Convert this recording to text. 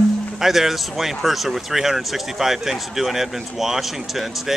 Hi there, this is Wayne Purser with 365 Things to Do in Edmonds, Washington. Today